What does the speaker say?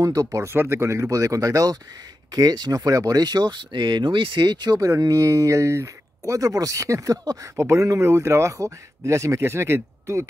Junto, por suerte, con el grupo de contactados, que si no fuera por ellos, no hubiese hecho, pero ni el 4%, por poner un número ultra bajo, de las investigaciones que